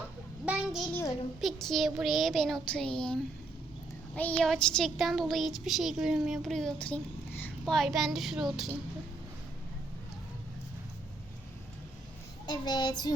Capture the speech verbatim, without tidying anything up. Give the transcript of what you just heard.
Ben geliyorum. Peki buraya ben oturayım. Ay ya, çiçekten dolayı hiçbir şey görünmüyor. Buraya oturayım. Bari ben de şuraya oturayım. Evet.